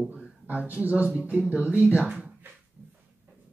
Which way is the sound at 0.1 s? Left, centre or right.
Right.